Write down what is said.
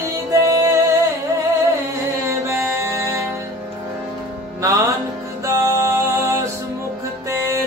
دیوے۔ نانک داس مکھ تے۔